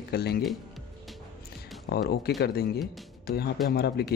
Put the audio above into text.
कर लेंगे और ओके कर देंगे। तो यहाँ पे हमारा एप्लीकेशन।